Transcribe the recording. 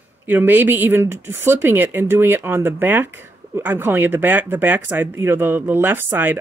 You know, maybe even flipping it and doing it on the back. I'm calling it the back side, you know, the left side.